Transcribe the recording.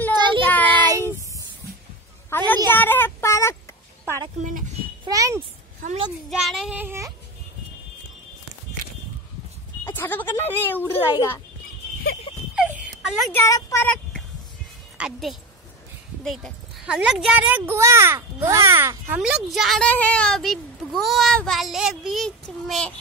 Hello guys, हम लोग जा रहे हैं पार्क। पार्क में ना फ्रेंड्स, हम लोग जा रहे हैं। अच्छा तो पकड़ना रे, उड़ जाएगा। हम लोग जा रहे हैं पार्क। अड्डे देखते हम लोग जा रहे हैं गोवा। गोवा हम लोग जा रहे हैं अभी गोवा वाले बीच में।